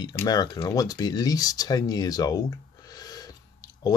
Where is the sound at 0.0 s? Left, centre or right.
Centre.